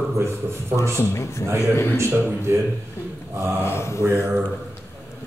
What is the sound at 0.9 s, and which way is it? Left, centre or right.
Speech, left.